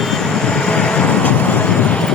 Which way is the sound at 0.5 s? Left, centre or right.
Centre.